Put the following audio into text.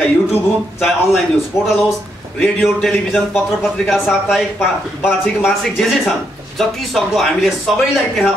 YouTube हो, चाहे online news portal होस्, रेडियो, टेलिभिजन, पत्र पत्रिका, साप्ताहिक, पाक्षिक, मासिक जे जे छन्, जति सक्दो हामीले सबैलाई त्यहाँ।